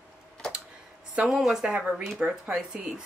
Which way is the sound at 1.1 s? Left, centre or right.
Centre.